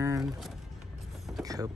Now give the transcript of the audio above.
Cup.